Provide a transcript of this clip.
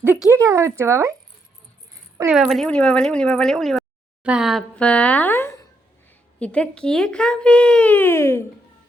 দেখ কি খেলা হচ্ছে বাবা। উলি বাবালি উলি বাবালি উলি বাবালি উলি বাবা, এটা কে খাবে?